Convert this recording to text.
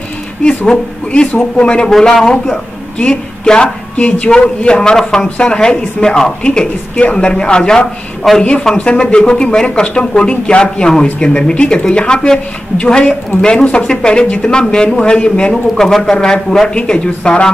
इस हुक को मैंने बोला हूँ कि क्या कि जो ये हमारा फंक्शन है इसमें आओ, ठीक है, इसके अंदर में आ जाओ और ये फंक्शन में देखो कि मैंने कस्टम कोडिंग क्या किया हूँ इसके अंदर में, ठीक है। तो यहाँ पे जो है मेनू, सबसे पहले जितना मेनू है ये मेनू को कवर कर रहा है पूरा, ठीक है, जो सारा।